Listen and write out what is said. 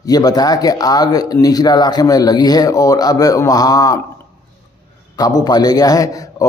ये बताया कि आग निचले इलाके में लगी है और अब वहाँ काबू पा लिया गया है।